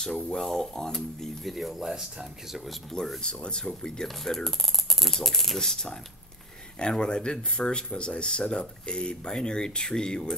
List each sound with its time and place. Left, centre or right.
0.0 s speech: centre
2.9 s speech: centre